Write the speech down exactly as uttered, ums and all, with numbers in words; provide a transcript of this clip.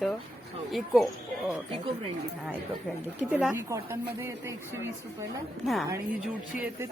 Eco eco friendly. हा, eco friendly. कितीला? ही cotton मध्ये येते एकशे वीस रुपयाला. हा. आणि ही जूटची येते.